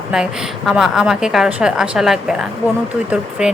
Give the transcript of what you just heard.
আমাকে কারো আসা লাগবে না। বনু, তুই তোর ফ্রেন্ড।